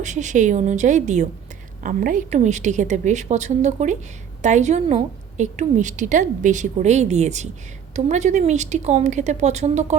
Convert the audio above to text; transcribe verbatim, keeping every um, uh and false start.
সে সেই অনুযায়ী দিও। আমরা একটু মিষ্টি খেতে বেশ পছন্দ করি, তাই জন্য একটু মিষ্টিটা বেশি করেই দিয়েছি। তোমরা যদি মিষ্টি কম খেতে পছন্দ করো।